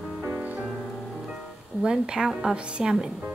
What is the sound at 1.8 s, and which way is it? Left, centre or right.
A woman's voice, centre.